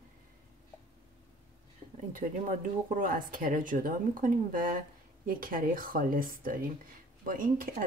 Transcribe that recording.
اینطوری ما دوغ رو از کره جدا می‌کنیم و یک کره خالص داریم. با این که.